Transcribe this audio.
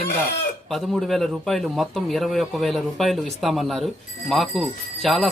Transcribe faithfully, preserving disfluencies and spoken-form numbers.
కింద పదమూడు వేల రూపాయలు, మొత్తం ఇరవై ఒక్క వేల రూపాయలు ఇస్తామన్నారు. మాకు చాలా.